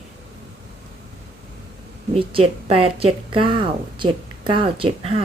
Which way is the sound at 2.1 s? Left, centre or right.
Right.